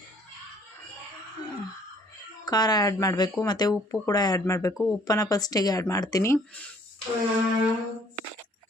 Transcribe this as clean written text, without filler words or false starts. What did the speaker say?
ಖಾರ ಆ್ಯಡ್ ಮಾಡಬೇಕು ಮತ್ತು ಉಪ್ಪು ಕೂಡ ಆ್ಯಡ್ ಮಾಡಬೇಕು. ಉಪ್ಪನ್ನು ಫಸ್ಟಿಗೆ ಆ್ಯಡ್ ಮಾಡ್ತೀನಿ.